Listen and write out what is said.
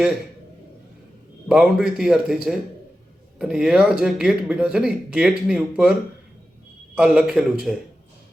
Boundary તૈયાર થઈ છે અને એ આ જે ગેટ બન્યો છે ને, એ ગેટની ઉપર આ લખેલું છે.